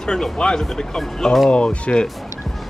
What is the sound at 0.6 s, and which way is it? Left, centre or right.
Speech, centre.